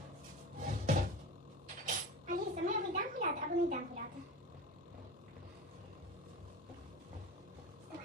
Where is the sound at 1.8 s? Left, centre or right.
Right.